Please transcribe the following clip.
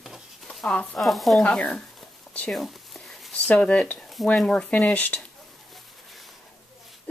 Off of a hole here too, so that when we're finished